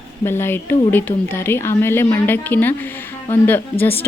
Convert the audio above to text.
ಬೆಲ್ಲ ಇಟ್ಟು ಉಡಿ ತುಂಬ್ತಾರೆ. ಆಮೇಲೆ ಮಂಡಕ್ಕಿನ ಒಂದು ಜಸ್ಟ್.